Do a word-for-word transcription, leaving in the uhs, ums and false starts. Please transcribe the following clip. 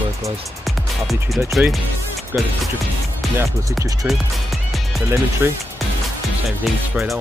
Work, guys. I've literally that tree. Go to the citrus now for the citrus tree, the lemon tree. Same thing, spray that one.